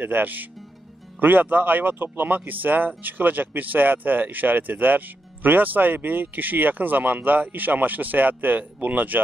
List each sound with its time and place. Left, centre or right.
0.0 s speech: right